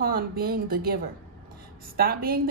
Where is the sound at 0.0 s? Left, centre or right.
Right.